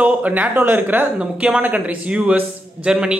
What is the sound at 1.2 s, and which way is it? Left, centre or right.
Speech, centre.